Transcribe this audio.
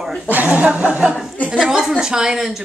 And they're all from China and Japan.